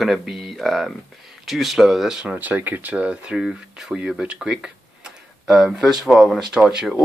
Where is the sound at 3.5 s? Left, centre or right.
Centre.